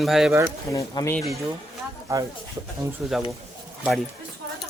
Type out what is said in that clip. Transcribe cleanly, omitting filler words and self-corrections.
ভাই এবার মানে আমি, রিজু আর অংশু যাব বাড়ি।